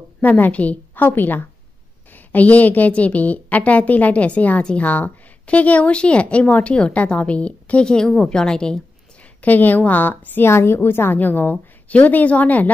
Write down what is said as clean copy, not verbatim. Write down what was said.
မှန်မှန်ဖြေဟုတ်ပြီလား။အရေးအကဲကြည့်ပြီးအတက်သိလိုက်တဲ့ဆရာကြီးဟာခင်ခင်ဦးရှိရဲ့အိမ်မော်ထီကိုတက်သွားပြီးခင်ခင်ဦးကိုပြောလိုက်တယ်။ခင်ခင်ဦးဟာဆရာကြီးဦးကြညွန့်ကိုရိုသေစွာနဲ့လက်